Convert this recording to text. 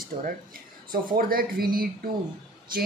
Right? So for that we need to change.